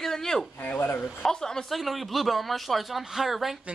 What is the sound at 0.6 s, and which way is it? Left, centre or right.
Speech, left.